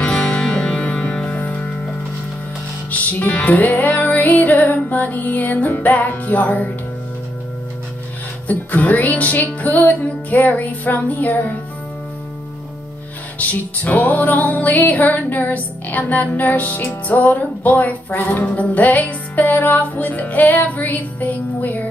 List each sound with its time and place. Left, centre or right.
0.2 s music: centre
2.9 s music: left
8.5 s music: left
13.4 s music: left